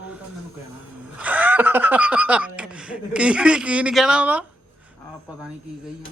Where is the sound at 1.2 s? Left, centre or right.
Centre.